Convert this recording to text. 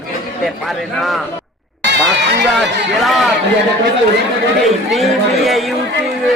করতে পারে না। বাঁকুড়া জেলার এই মেয়ে ইউটিউবে।